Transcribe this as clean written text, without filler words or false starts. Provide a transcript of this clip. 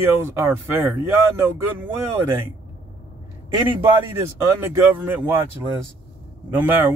Are fair. Y'all know good and well it ain't. Anybody that's on the government watch list, no matter